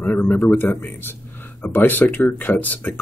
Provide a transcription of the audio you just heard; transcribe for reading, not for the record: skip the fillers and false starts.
Right, remember what that means. A bisector cuts a